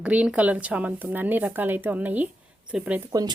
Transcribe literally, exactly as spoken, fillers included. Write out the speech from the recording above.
Green colour చామంతి ఉంది. అన్ని రకాలైతే ఉన్నాయి. సో ఇప్పుడైతే కొంచెం.